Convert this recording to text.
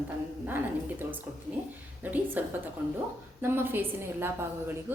ಅಂತ ನಾನು ನಿಮಗೆ ತೋರಿಸ್ಕೊಡ್ತೀನಿ. ನೋಡಿ, ಸ್ವಲ್ಪ ತಗೊಂಡು ನಮ್ಮ ಫೇಸಿನ ಎಲ್ಲ ಭಾಗಗಳಿಗೂ.